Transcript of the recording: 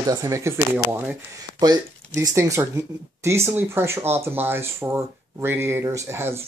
Definitely make a video on it. But these things are decently pressure optimized for radiators. It has